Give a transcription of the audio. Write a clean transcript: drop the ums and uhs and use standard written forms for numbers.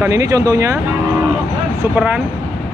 Dan ini contohnya superan.